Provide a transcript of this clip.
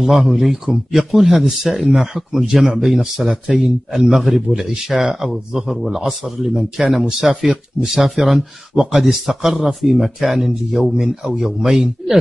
الله إليكم. يقول هذا السائل: ما حكم الجمع بين الصلاتين المغرب والعشاء أو الظهر والعصر لمن كان مسافرا وقد استقر في مكان ليوم أو يومين؟